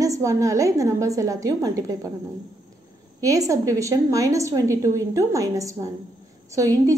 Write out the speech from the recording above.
-1ஆல் இந்த நம்பர்ஸ் எல்லாத்தையும் மல்டிப்ளை பண்ணணும். A subdivision -22 into -1. So.